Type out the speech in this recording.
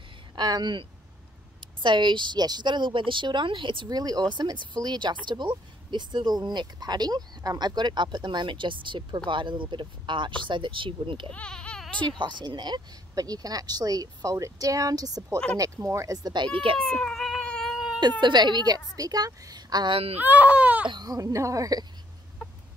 So yeah, she's got a little weather shield on. It's really awesome. It's fully adjustable. This little neck padding, I've got it up at the moment just to provide a little bit of arch so that she wouldn't get too hot in there. But you can actually fold it down to support the neck more as the baby gets bigger. Oh no.